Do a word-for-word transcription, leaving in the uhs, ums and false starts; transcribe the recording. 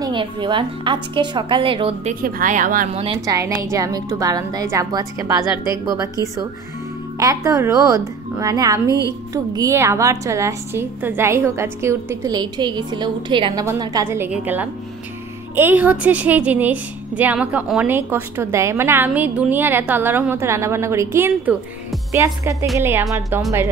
Everyone, আজকে সকালে রোদ দেখে ভাই আমার মনে চায় নাই যে আমি একটু বারান্দায় যাব, আজকে বাজার দেখবো বা কিছু। এত রোদ, মানে আমি একটু গিয়ে আবার চলে আসছি। তো যাই হোক, আজকে উঠতে একটু লেট হয়ে গেছিলো, উঠেই রান্নাবান্নার কাজে লেগে গেলাম। এই হচ্ছে সেই জিনিস যে আমাকে অনেক কষ্ট দেয়, মানে আমি দুনিয়ার এত আল্লাহর রহমতে রান্নাবান্না করি, কিন্তু পেঁয়াজ কাটতে গেলেই আমার দম বাইরে।